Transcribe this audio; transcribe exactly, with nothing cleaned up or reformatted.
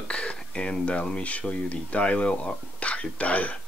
And uh, let me show you the dial, uh, dial.